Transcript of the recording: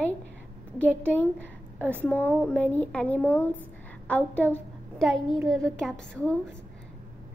Getting small many animals out of tiny little capsules.